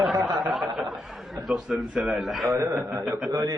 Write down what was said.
Dostlarım severler. Öyle mi? Ha, yok öyle.